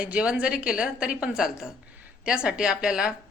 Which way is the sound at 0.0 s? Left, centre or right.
Centre.